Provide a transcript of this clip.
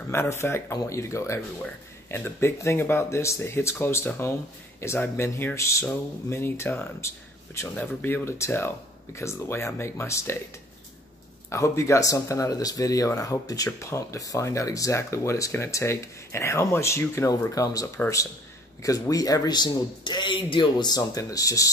Matter of fact, I want you to go everywhere. And the big thing about this that hits close to home is I've been here so many times, but you'll never be able to tell because of the way I make my state. I hope you got something out of this video, and I hope that you're pumped to find out exactly what it's going to take and how much you can overcome as a person. Because we every single day deal with something that's just